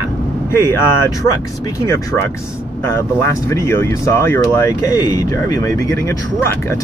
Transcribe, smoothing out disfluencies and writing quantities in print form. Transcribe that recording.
Hey, trucks. Speaking of trucks, the last video you saw, you were like, hey, Jarvy may be getting a truck, a